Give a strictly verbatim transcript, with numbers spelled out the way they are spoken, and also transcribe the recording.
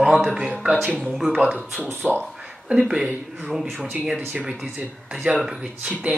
랑데 까치 몽베 바도 추서 아니 배 롱기 쇼칭에데 셰베 디제 대자를 베 치텐.